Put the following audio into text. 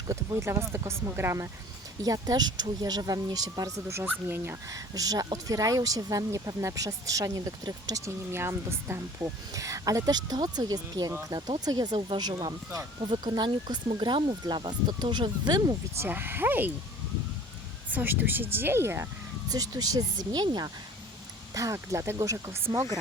Przygotowuję dla Was te kosmogramy, ja też czuję, że we mnie się bardzo dużo zmienia, że otwierają się we mnie pewne przestrzenie, do których wcześniej nie miałam dostępu. Ale też to, co jest piękne, to, co ja zauważyłam po wykonaniu kosmogramów dla Was, to to, że Wy mówicie: hej, coś tu się dzieje, coś tu się zmienia. Tak, dlatego że kosmogram